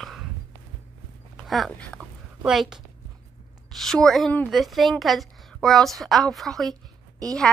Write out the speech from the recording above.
I don't know, like, shorten the thing, because or else I'll probably have.